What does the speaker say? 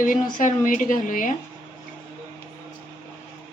चवीनुसार मीठ घालूया.